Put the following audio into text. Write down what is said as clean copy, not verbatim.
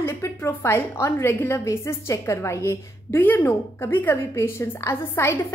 Lipid profile on regular basis check करवाइए। Do you know, कभी कभी patients as a side